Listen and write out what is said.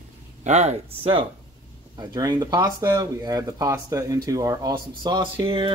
All right, so I drain the pasta. We add the pasta into our awesome sauce here.